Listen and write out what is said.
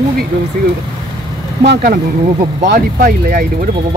Movie சினிமாக்கான பாதிப்பா இல்லையா? இது ஒரு.